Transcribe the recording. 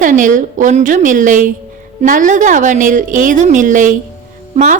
ஒன்றும் இல்லை, நல்லது அவனில் ஏதும் இல்லை.